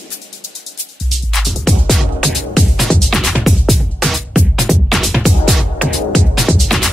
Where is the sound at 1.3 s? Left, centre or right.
Centre.